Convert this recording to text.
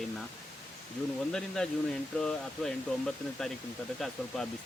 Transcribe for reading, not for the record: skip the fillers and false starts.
ಇನ್ನು June 1ರಿಂದ June 8 ಅಥವಾ 8, 9ನೇ ತಾರೀಕಿನ ತನಕ ಸ್ವಲ್ಪ ಬಿಸಿಲು.